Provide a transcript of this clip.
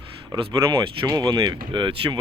Розберемось, чим вони.